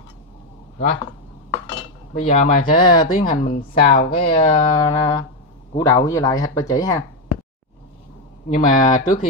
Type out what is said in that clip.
Rồi bây giờ mình sẽ tiến hành mình xào cái củ đậu với lại thịt ba chỉ ha. Nhưng mà trước khi